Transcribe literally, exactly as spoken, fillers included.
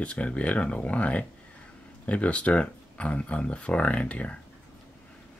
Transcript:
It's gonna be. I don't know why. Maybe I'll start on, on the far end here.